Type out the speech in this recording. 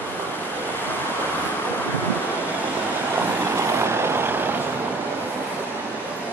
(no speech)